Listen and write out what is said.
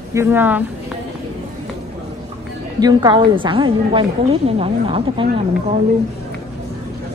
Dương coi rồi sẵn là Dương quay một cái clip nhỏ nhỏ nhỏ nhỏ cho cả nhà mình coi luôn.